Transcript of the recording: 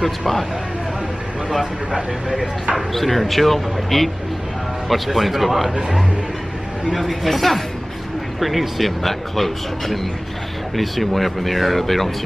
Good spot. Sit here and chill, eat, watch the planes go by. Not bad. It's pretty neat to see them that close. I didn't, when you see them way up in the air, they don't see.